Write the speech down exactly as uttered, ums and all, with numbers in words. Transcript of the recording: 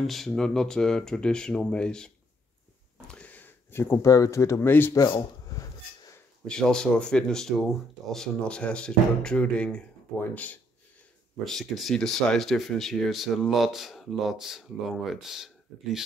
Not, not a traditional mace. If you compare it with a Macebell, which is also a fitness tool, it also not has these protruding points. But you can see the size difference here. It's a lot, lot longer. It's at least